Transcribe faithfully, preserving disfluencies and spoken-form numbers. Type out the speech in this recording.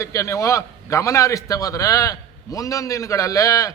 ನೀವು ಗಮನ ಹರಿಸ್ತಾ ಹೋದರೆ ಮುಂದಿನ ದಿನಗಳಲ್ಲಿ.